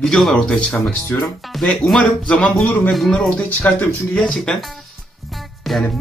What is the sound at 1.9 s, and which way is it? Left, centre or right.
Speech, centre.